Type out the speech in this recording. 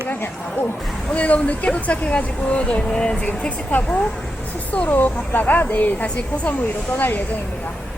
시간이 안 나고 오늘 너무 늦게 도착해가지고 저희는 지금 택시 타고 숙소로 갔다가 내일 다시 코사무이로 떠날 예정입니다.